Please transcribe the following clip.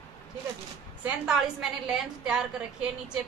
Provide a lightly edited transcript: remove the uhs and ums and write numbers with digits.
ठीक है जी। 47 मैंने लेंथ तैयार कर रखी है, नीचे।